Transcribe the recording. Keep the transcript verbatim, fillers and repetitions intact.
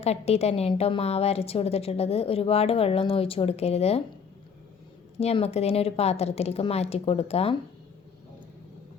കട്ടി തന്നെയാണ് കേട്ടോ മാവ് അരച്ച് കൊടുത്തിട്ടുള്ളത്. ഒരുപാട് വെള്ളമൊന്നും ഒഴിച്ചു കൊടുക്കരുത്. ഇനി നമുക്കിതിനൊരു പാത്രത്തിലേക്ക് മാറ്റി കൊടുക്കാം.